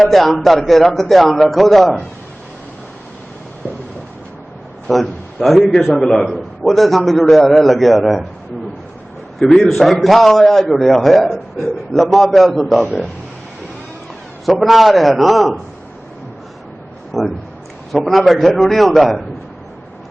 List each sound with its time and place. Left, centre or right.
0.0 s a man's voice: centre
4.9 s a man's voice: centre
9.6 s a man's voice: centre
14.4 s a man's voice: centre
17.1 s a man's voice: centre